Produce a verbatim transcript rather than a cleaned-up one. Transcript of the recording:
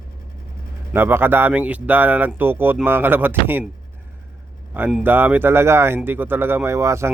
Napakadaming isda na nagtukod, mga kalapatid. Ang dami talaga, hindi ko talaga maiwasang.